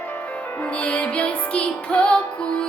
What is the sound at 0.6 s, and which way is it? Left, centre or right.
Music, left.